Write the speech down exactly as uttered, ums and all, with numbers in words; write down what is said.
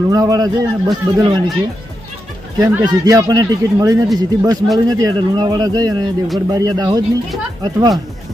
લુણાવાડા જઈ અને બસ બદલવાની છે, કેમ કે સીધી આપણને ટિકિટ મળી નથી, સીધી બસ મળી નથી. એટલે લુણાવાડા જઈ અને દેવગઢ બારિયા દાહોદની અથવા